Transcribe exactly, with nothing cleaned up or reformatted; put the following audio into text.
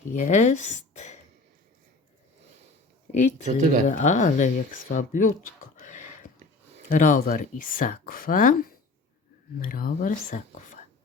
Jest. I To tyle. Tyle, ale jak słabiutko. Rower i sakwa. Rower, sakwa.